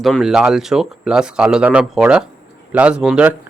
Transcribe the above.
একদম লাল চোখ প্লাস কালো দানা ভরা, প্লাস বন্ধুরা।